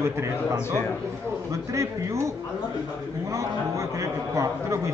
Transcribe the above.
2, 3 soltanto. 2, 3 più 1, 2, 3 e 4, quindi.